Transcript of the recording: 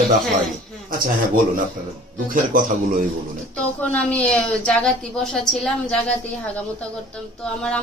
বা হয়নি। আচ্ছা হ্যাঁ, বলুন, আপনার দুঃখের কথাগুলোই বলুন। তখন আমি জাগাতি বসা ছিলাম, জাগাতেই হাগামুতা করতাম। তো আমার।